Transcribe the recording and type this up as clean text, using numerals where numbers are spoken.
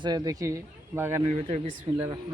দেখি বাগানের ভিতরে বিসমিল্লাহ।